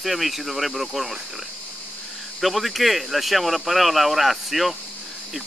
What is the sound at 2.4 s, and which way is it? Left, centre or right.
Speech, centre.